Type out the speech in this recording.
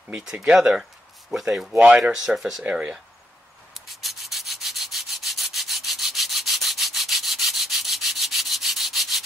meet together with a wider surface area.